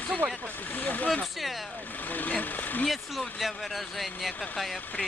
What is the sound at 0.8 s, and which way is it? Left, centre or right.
Speech, left.